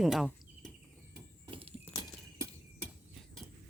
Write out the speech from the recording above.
งเอา